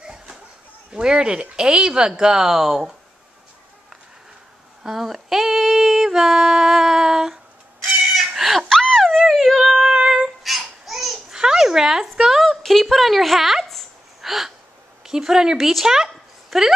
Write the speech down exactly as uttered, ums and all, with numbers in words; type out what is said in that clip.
Where did Ava go? Oh, Ava. Oh, there you are. Hi, Rascal. Can you put on your hat? Can you put on your beach hat? Put it